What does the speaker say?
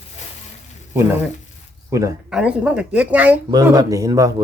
พุ่นน่ะพุ่นน่ะ อันนี้สิมันก็เจ็ดไง เบิ่งครับนี่เห็นบ่